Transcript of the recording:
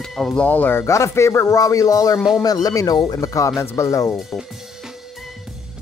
of Lawler. Got a favorite Robbie Lawler moment? Let me know in the comments below.